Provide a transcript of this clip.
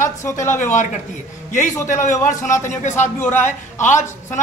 सौतेला व्यवहार करती है। यही सौतेला व्यवहार सनातनियों के साथ भी हो रहा है। आज।